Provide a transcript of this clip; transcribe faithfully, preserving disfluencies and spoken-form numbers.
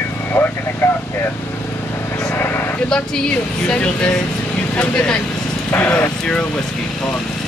Luck in the contest. Good luck to you. Q Field Day, Q Field Day. Have a good night. This is Kilo Zero Whiskey, calling.